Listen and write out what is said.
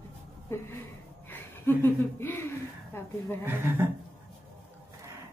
Rapi banget.